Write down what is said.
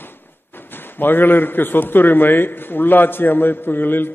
மகளிருக்கு சொத்துரிமை, உள்ளாட்சி அமைப்புகளில்.